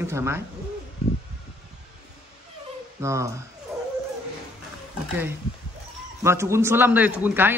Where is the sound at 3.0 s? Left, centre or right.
Centre.